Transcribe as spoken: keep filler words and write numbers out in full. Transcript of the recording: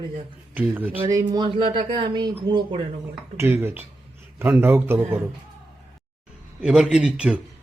যাক। ঠিক আছে। এবার এই মশলাটাকে আমি গুঁড়ো করে নেবো একটু। ঠিক আছে, ঠান্ডা হোক তবে করো। এবার কি দিচ্ছ?